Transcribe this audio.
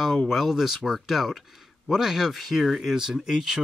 How well this worked out. What I have here is an